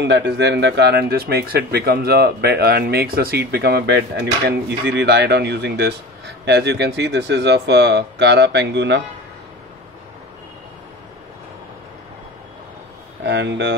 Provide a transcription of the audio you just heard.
That is there in the car, and this makes it becomes a bed and makes the seat become a bed, and you can easily lie down using this. As you can see, this is of Kara Pengguna, and